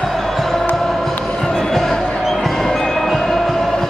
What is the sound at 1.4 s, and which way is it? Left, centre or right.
Music, centre.